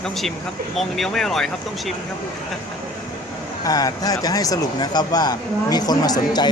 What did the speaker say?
ต้องชิมครับ มองเดียวไม่อร่อยครับต้องชิมครับ ถ้าจะให้สรุปนะครับว่ามีคนมาสนใจ